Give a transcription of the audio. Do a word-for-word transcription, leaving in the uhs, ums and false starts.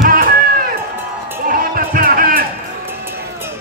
बहुत अच्छा है।